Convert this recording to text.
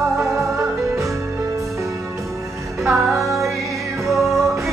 愛を。